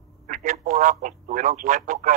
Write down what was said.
El tiempo, ¿verdad? Pues tuvieron su época.